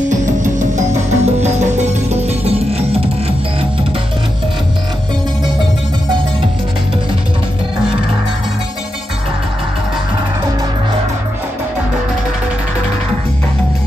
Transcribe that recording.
(no speech)